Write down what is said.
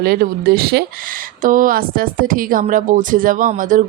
উদ্দেশ্যে। তো আস্তে আস্তে ঠিক আমরা পৌঁছে যাব আমাদের।